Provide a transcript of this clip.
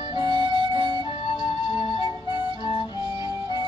(no speech)